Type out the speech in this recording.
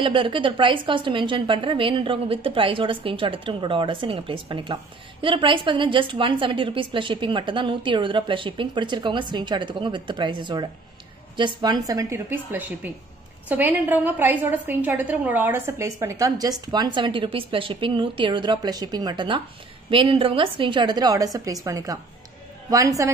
Available இருக்கு. இதோட price cost mention பண்றேன். வேணுன்றவங்க வித் பிரைஸோட ஸ்கிரீன்ஷாட் எடுத்துட்டு உங்களோட ஆர்டர்ஸ் நீங்க பிளேஸ் பண்ணிக்கலாம். இதோட பிரைஸ் பார்த்தீங்கன்னா just 170 rupees plus shipping மட்டும் தான். 170 ரூபா பிளஸ் ஷிப்பிங். பிடிச்சிருக்கவங்க ஸ்கிரீன்ஷாட் எடுத்துக்கோங்க with பிரைஸஸோட. Just 170 rupees plus shipping. So வேணுன்றவங்க பிரைஸோட ஸ்கிரீன்ஷாட் எடுத்து உங்களோட ஆர்டர்ஸை பிளேஸ் பண்ணிக்கலாம். Just 170 rupees plus shipping, 170 ரூபா பிளஸ் ஷிப்பிங் மட்டும் தான். வேணுன்றவங்க ஸ்கிரீன்ஷாட் எடுத்துட்டு ஆர்டர்ஸை பிளேஸ் பண்ணிக்கலாம். 17.